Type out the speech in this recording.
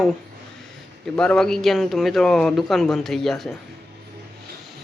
12 વાગી ગયા ને તો મિત્રો દુકાન બંધ થઈ જશે.